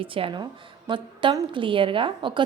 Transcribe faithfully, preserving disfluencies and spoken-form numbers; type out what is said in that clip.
ఇచ్చాను. మొత్తం క్లియర్గా ఒక.